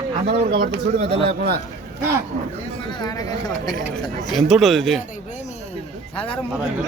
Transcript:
ఎంత ఉంటుంది ఇది?